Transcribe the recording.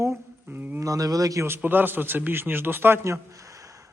На невелике господарство це більш ніж достатньо.